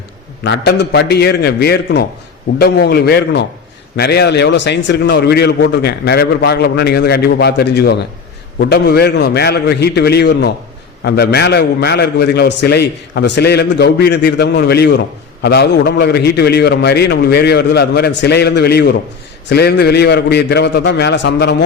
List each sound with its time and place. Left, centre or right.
0.4 s a man's voice: left